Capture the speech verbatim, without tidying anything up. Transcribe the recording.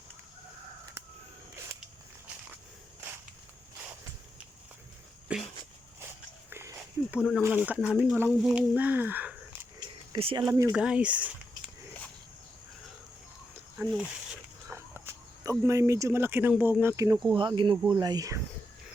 Yung puno ng langka namin, walang bunga. Kasi alam nyo guys, ano, pag may medyo malaki ng bunga, kinukuha, ginugulay.